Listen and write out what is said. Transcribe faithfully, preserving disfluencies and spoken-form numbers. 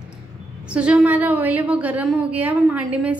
सो जो हमारा ऑयल है वो गर्म हो गया। अब हम हांडी में।